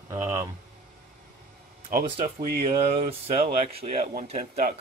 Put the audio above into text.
All the stuff we sell actually at 1tenth.com.